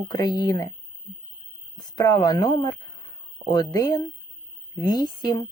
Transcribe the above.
України. Справа номер 1 8.